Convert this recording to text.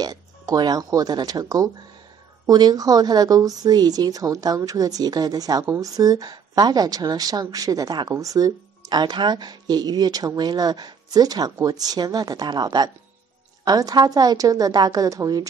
果然获得了成功。5年后，他的公司已经从当初的几个人的小公司发展成了上市的大公司，而他也一跃成为了资产过千万的大老板。而他在征得大哥的同意。